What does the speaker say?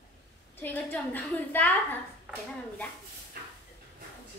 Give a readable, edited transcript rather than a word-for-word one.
저희가 좀 너무 싸워서 죄송합니다.